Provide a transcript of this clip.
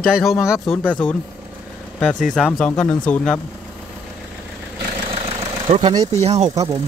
ใจโทรมาครับ 080 843 2910 ครับ รถคันนี้ปี 56 ครับผม